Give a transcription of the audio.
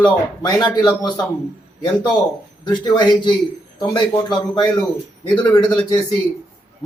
మైనార్టీల కోసం ఎంతో దృష్టి వహించి 90 కోట్ల రూపాయలు నిధులు విడుదల చేసి.